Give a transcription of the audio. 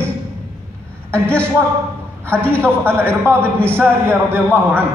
And guess what? Hadith of Al-Irbad ibn Sariya radiallahu anhu.